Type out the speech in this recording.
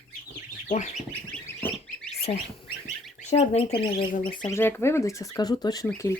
О, все. Ще одненьке не вивелося. Вже як виведеться, скажу точну кількість.